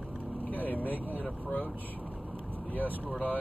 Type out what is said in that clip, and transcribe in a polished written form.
Okay, making an approach to the escort.